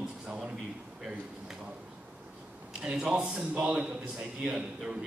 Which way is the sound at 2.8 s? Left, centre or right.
Centre.